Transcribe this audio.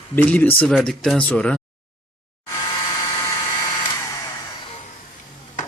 Belli bir ısı verdikten sonra.